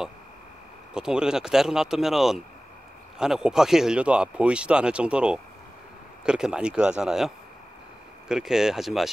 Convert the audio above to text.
보통 우리가 그냥 그대로 놔두면은 안에 호박이 열려도 보이지도 않을 정도로 그렇게 많이 그하잖아요. 그렇게 하지 마시고.